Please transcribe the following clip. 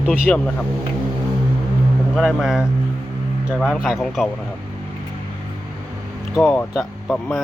ตู้เชื่อมนะครับ ผมก็ได้มา จากร้านขายของเก่านะครับ ก็จะประมาณ